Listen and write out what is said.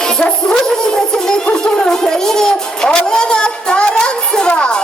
Заслужений працівник культури України Олена Таранцева.